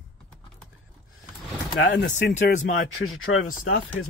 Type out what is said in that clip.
Now in the center is my treasure trove of stuff. Here's